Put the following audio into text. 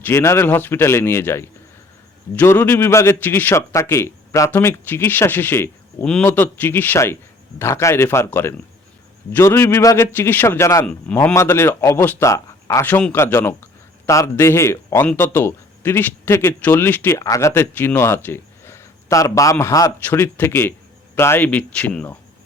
General হসপিটালে নিয়ে যায়। জরুরি বিভাগের চিকিৎসক তাকে প্রাথমিক চিকিৎসা শেষে উন্নত চিকিৎসায় ঢাকায় রেফার করেন। জরুরি বিভাগের চিকিৎসক জানান, মোহাম্মদ আলীর অবস্থা আশঙ্কাজনক। তার দেহে অন্তত 30 থেকে 40টি আঘাতের চিহ্ন আছে। তার বাম হাত শরীর থেকে প্রায় বিচ্ছিন্ন।